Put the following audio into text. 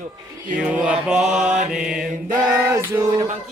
You are born in the zoo.